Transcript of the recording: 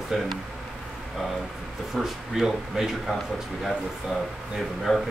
Within the first real major conflicts we had with Native Americans.